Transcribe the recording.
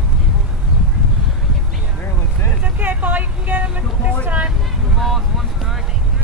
There, let's hit it. It's okay, Paul. You can get him this time. 2 balls, 1 strike.